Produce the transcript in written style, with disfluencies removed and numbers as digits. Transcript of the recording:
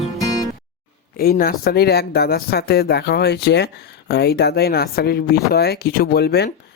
এই নার্সারির এক দাদার সাথে দেখা হয়েছে। এই দাদা এই নার্সারির বিষয়ে কিছু বলবেন।